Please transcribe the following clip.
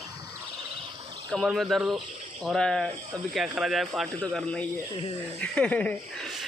कमर में दर्द हो रहा है, अभी क्या करा जाए, पार्टी तो करना ही है।